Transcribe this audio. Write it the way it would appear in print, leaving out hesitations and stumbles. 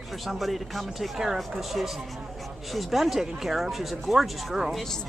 For somebody to come and take care of, because she's been taken care of. She's a gorgeous girl. Yeah, she's